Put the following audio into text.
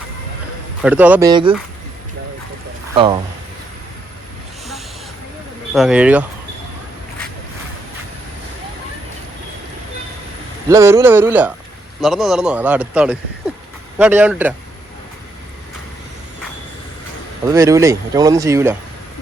എടുത്തോ, അതാ ബാഗ്. ആ ആ കഴുക. ഇല്ല, വരൂല വരൂല, നടന്നോ നടന്നോ. അതാ അടുത്ത ആള്. ഇങ്ങോട്ട് ഞാൻ ഇട്ടാ. അത് വരൂലേ, മറ്റങ്ങളൊന്നും ചെയ്യൂല.